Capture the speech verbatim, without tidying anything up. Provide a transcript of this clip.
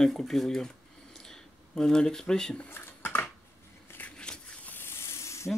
Я купил ее на Алиэкспрессе. И